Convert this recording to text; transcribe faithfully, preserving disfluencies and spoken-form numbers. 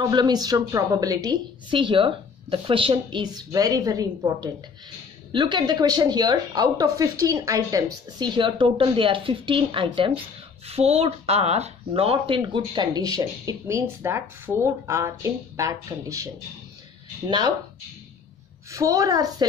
Problem is from probability. See here, the question is very, very important. Look at the question here. Out of fifteen items, see here, total they are fifteen items. four are not in good condition. It means that four are in bad condition. Now, four are